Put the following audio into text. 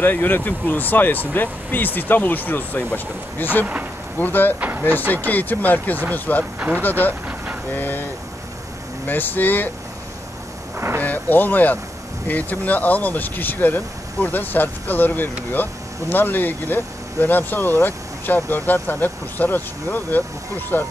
Yönetim kurulu sayesinde bir istihdam oluşturuyoruz Sayın Başkanım. Bizim burada mesleki eğitim merkezimiz var. Burada da mesleği olmayan, eğitimini almamış kişilerin burada sertifikaları veriliyor. Bunlarla ilgili dönemsel olarak üçer dörder tane kurslar açılıyor ve bu kurslarda